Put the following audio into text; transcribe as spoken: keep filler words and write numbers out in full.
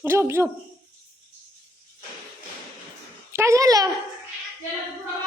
झोप झोप. काय झालं?